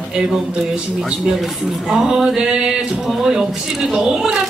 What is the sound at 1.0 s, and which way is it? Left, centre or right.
A woman's voice, centre.